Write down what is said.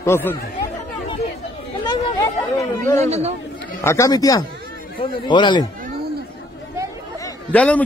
Acá, mi tía. Órale. Ya los.